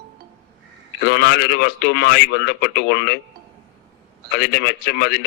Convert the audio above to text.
എന്ന് പറഞ്ഞാൽ ഒരു വസ്തുവുമായി ബന്ധപ്പെട്ടുകൊണ്ട് അതിന്റെ മെച്ചം, അതിന്റെ